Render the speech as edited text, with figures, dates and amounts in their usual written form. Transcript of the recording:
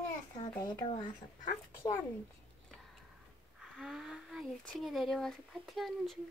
에서 내려와서 파티하는 중. 아, 1층에 내려와서 파티하는 중.